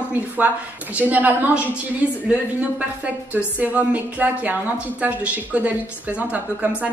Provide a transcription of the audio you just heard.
000 fois. Généralement, j'utilise le Vinoperfect Sérum Éclat qui est un anti-tache de chez Caudalie qui se présente un peu comme ça.